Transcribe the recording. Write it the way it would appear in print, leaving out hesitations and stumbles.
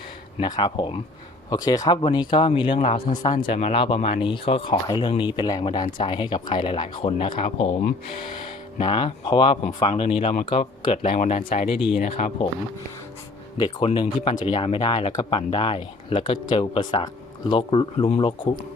นะครับผมโอเคครับ วันนี้ก็มีเรื่องราวสั้นๆ จะมาเล่าประมาณนี้ก็ขอให้เรื่องนี้เป็นแรงบันดาลใจให้กับใครหลาย ๆ คนนะครับผม นะเพราะว่าผมฟังเรื่องนี้แล้วมันก็เกิดแรงบันดาลใจได้ดีนะครับผม เด็กคนหนึ่งที่ปั่นจักรยานไม่ได้แล้วก็ปั่นได้ แล้วก็เจออุปสรรคลกลุมลกคุก